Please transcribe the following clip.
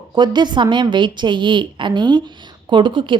కొద్ది సమయం వెయిట్ చెయ్యి అని కొడుకుకి.